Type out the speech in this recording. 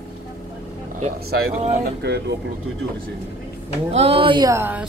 Ya. Saya itu komandan ke-27 di sini. Oh iya.